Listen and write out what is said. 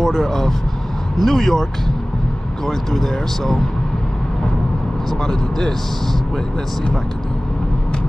Border of New York, going through there. So I was about to do this. Wait, let's see if I could do.